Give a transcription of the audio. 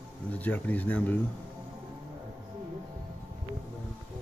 There's a Japanese Nambu.